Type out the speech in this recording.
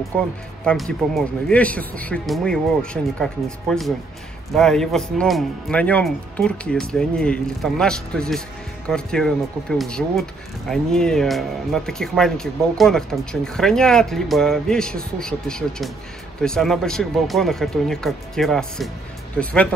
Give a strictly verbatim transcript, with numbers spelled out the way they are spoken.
Балкон, там типа можно вещи сушить, но мы его вообще никак не используем. Да, и в основном на нем турки, если они, или там наши, кто здесь квартиры накупил, живут, они на таких маленьких балконах там что-нибудь хранят, либо вещи сушат, еще что-нибудь. То есть, а на больших балконах это у них как террасы. То есть в этом